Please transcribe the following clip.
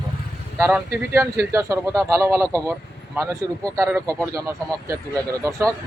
কারণ TV10 Silchar সর্বদা ভালো ভালো খবর, মানুষের উপকারের খবর জনসমক্ষে তুলে ধরে। দর্শক।